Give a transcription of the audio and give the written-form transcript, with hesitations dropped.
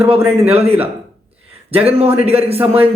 చంద్రబాబు నాయుడు నిలదీలా. జగన్మోహన్ రెడ్డి గారికి సంబంధించి.